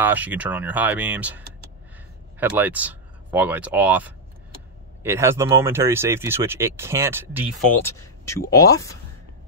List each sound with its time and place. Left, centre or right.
0.0 s speech: centre
2.4 s speech: centre
7.8 s speech: centre